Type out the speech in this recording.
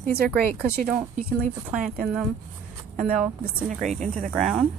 These are great because you can leave the plant in them and they'll disintegrate into the ground.